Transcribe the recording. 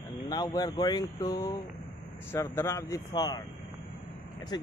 And now we are going to Sir Dorabji Fort. It's a